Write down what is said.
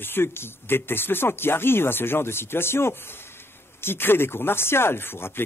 Ceux qui détestent le sang, qui arrivent à ce genre de situation, qui créent des cours martiales. Il faut rappeler.